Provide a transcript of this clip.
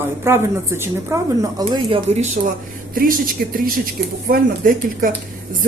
Правильно це чи неправильно, але я вирішила трішечки, трішечки, буквально декілька.